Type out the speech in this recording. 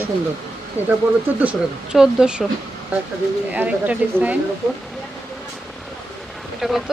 সুন্দর। এটা পড়বে 1400 টাকা। 1400। আরেকটা ডিজাইন। এটা কত?